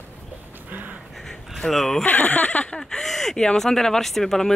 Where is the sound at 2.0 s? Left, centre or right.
Left.